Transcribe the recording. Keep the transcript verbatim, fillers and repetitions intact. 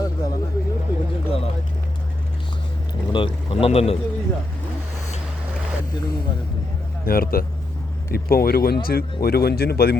നമ്മുടെ അണ്ണൻ തന്നെ നേരത്തെ. ഇപ്പം ഒരു കൊഞ്ച് ഒരു കൊഞ്ചിന് പതിമൂന്ന്.